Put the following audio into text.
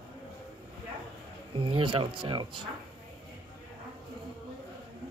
And here's how it sounds.